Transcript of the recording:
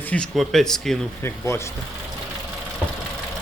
Фішку опять скинув, як бачите.